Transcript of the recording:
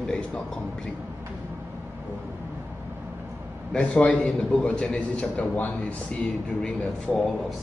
That is not complete. That's why in the book of Genesis chapter 1, you see during the fall of